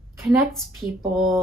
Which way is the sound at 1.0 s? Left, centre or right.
Centre.